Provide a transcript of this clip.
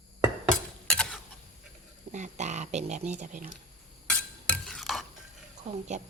หน้าตาเป็นแบบนี้จ้ะพี่น้อง คงจะ